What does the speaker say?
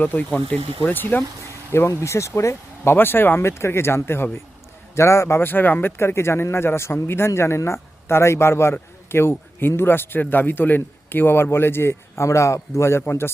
ওই কন্টেন্টটি করেছিলাম। এবং বিশেষ করে বাবা সাহেব আম্বেদকরকে জানতে হবে। যারা বাবা সাহেব আম্বেদকরকে জানেন না, যারা সংবিধান জানেন না, তারাই বারবার কেউ হিন্দু রাষ্ট্রের দাবি তোলেন, কেউ আবার বলে যে আমরা 2050।